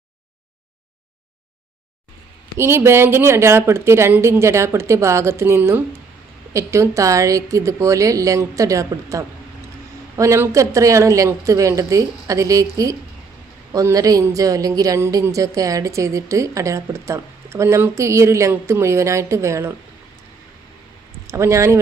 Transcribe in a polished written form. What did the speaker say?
ഇനി ബാൻഡിന് അടയാളപ്പെടുത്തിയ 2 ഇഞ്ച് അടയാളപ്പെടുത്തിയ ഭാഗത്ത് നിന്നും ഏറ്റവും താഴേക്ക് ഇതുപോലെ ലെങ്ത്ത് അടയാളപ്പെടുത്താം. അപ്പോൾ നമുക്ക് എത്രയാണ് ലെങ്ത്ത് വേണ്ടത് അതിലേക്ക് 1.5 ഇഞ്ചോ അല്ലെങ്കിൽ 2 ഇഞ്ചോ ഒക്കെ ആഡ് ചെയ്തിട്ട് അടയാളപ്പെടുത്താം. അപ്പോൾ നമുക്ക് ഈ ഒരു ലെങ്ത്ത് മുഴുവനായിട്ട് വേണം. അപ്പോൾ ഞാനിവിടെ